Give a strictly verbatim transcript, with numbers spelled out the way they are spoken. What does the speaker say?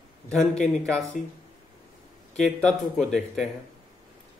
धन के निकासी के तत्व को देखते हैं।